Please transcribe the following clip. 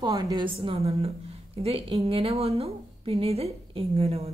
Pointers എന്ന് വന്നിട്ടുണ്ട്. ഇത് ഇങ്ങനെ വന്നു, പിന്നെ ഇത് ഇങ്ങനെ വന്നു.